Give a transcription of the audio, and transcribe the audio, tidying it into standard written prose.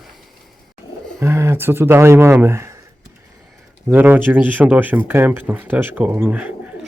Co tu dalej mamy? 0,98 Kępno, też koło mnie.